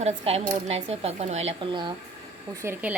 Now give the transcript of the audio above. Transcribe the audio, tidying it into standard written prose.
खरंच काय मूड नाही स्वयंपाक बनवायला, पण उशीर केला.